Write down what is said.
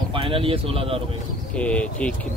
Final ये 16,000 रुपये का। ठीक।